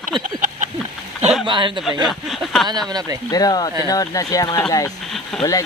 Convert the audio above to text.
Maalam na, pre. Ano mo na, pre? Pero tinuod na siya, mga guys. Wala.